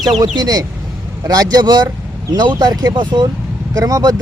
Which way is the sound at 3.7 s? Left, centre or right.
Right.